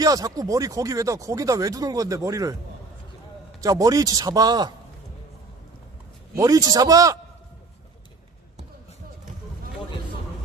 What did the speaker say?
야, 자꾸 머리 거기다 왜 두는 건데 머리를. 자, 머리 위치 잡아. 머리 위치 잡아.